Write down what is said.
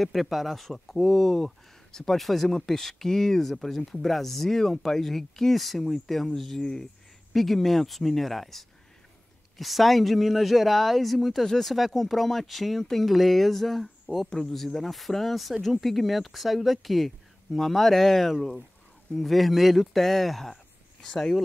Preparar sua cor, você pode fazer uma pesquisa, por exemplo, o Brasil é um país riquíssimo em termos de pigmentos minerais, que saem de Minas Gerais e muitas vezes você vai comprar uma tinta inglesa ou produzida na França de um pigmento que saiu daqui, um amarelo, um vermelho terra, que saiu.